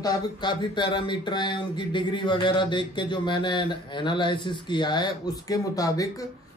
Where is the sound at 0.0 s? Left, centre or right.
Centre.